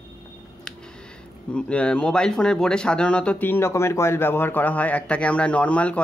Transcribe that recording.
Mobile ফোনের বোর্ডে সাধারণত তিন রকমের কয়েল ব্যবহার করা হয়। একটাকে আমরা নর্মাল